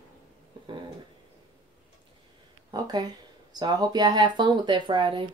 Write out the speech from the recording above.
Okay. So I hope y'all have fun with that Friday.